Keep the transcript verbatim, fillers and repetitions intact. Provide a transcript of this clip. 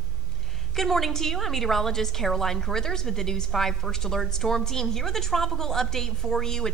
Good morning to you. I'm meteorologist Caroline Carithers with the News five First Alert Storm Team here with a tropical update for you. It's